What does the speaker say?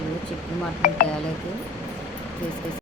Chicken mutton తేలేదు.